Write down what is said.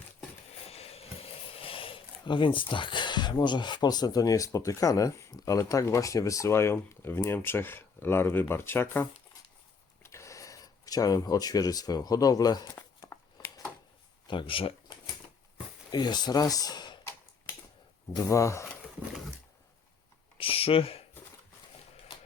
A więc tak, może w Polsce to nie jest spotykane, ale tak właśnie wysyłają w Niemczech larwy barciaka. Chciałem odświeżyć swoją hodowlę. Także jest raz, dwa, trzy.